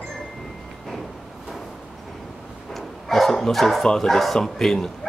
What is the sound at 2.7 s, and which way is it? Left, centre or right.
Bow-wow, centre.